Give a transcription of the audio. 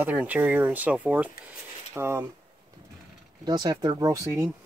Leather interior and so forth. It does have third row seating.